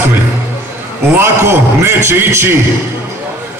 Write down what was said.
Ovako neće ići.